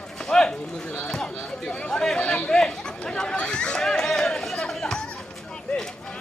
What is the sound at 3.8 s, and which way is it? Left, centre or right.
Music, centre.